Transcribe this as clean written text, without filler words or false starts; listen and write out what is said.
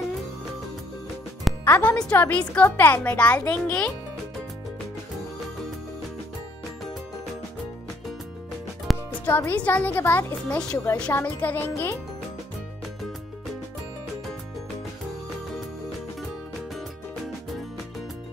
अब हम स्ट्रॉबेरीज को पैन में डाल देंगे। स्ट्रॉबेरीज डालने के बाद इसमें शुगर शामिल करेंगे।